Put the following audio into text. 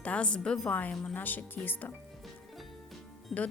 Та збиваємо наше тісто.